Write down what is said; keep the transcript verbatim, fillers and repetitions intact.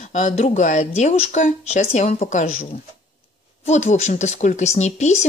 Другая девушка. Сейчас я вам покажу. Вот, в общем-то, сколько с ней писем.